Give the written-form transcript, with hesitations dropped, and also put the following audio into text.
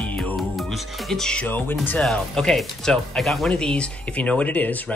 It's show and tell. Okay, so I got one of these. If you know what it is, right?